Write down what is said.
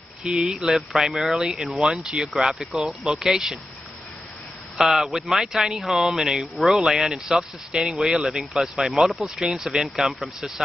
He lived primarily in one geographical location. With my tiny home in a rural land and self-sustaining way of living, plus my multiple streams of income from